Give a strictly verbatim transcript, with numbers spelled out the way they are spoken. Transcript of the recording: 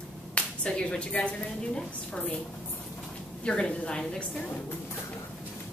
So here's what you guys are gonna do next for me. You're gonna design an experiment.